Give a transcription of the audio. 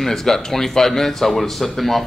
It's got 25 minutes. I would have set them off.